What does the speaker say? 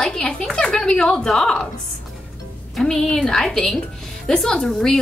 Liking, I think they're gonna be all dogs. I mean, I think this one's really